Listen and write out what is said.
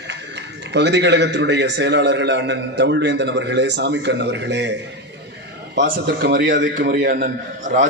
பகுதி கழகத்தினுடைய செயலாளர்கள் அண்ணன் தமிழ்வேந்தன் அவர்களே, சாமிக்கண் அவர்களே, பாசத்திற்கு மரியாதைக்கு உரிய அண்ணன் ராஜ்.